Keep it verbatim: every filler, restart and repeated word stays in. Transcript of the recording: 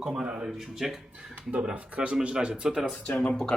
Komar, ale gdzieś uciekł. Dobra, w każdym bądź razie, co teraz chciałem Wam pokazać?